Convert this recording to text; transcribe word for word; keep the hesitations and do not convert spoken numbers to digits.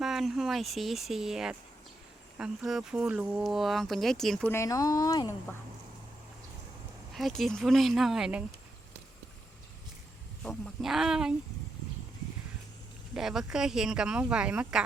บ้านห้วยสีเสียด อำเภอภูหลวงเป็นยายกินผู้น้อยๆหนึ่งป่ะ ให้กินผู้น้อยๆหนึ่ง องบักง่าย ได้บ่เคยเห็นกับมาไหวมากราบ